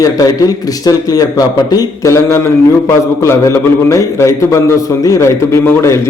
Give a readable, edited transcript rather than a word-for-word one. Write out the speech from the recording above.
Title, crystal clear property. Telangana new పాస్బుక్లు అవైలబుల్గా ఉన్నాయి. రైతు బంధు వస్తుంది. రైతు బీమా కూడా.